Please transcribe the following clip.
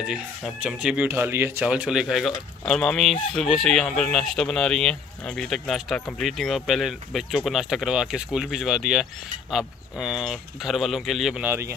जी अब चमचे भी उठा लिए, चावल छोले खाएगा। और मामी सुबह से यहाँ पर नाश्ता बना रही हैं, अभी तक नाश्ता कंप्लीट नहीं हुआ। पहले बच्चों को नाश्ता करवा के स्कूल भिजवा दिया है, आप घर वालों के लिए बना रही हैं।